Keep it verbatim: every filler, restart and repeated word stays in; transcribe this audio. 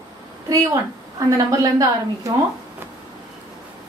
Three one அந்த நம்பர்லேருந்து ஆரம்பிக்கும்.